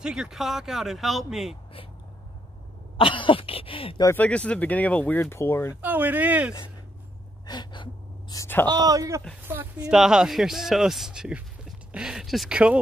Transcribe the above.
Take your cock out and help me. Okay. Yo, I feel like this is the beginning of a weird porn. Oh, it is. Stop. Oh, you're going to fuck me in the Stop. You're so stupid. Just go.